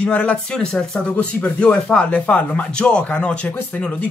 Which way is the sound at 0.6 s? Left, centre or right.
Centre.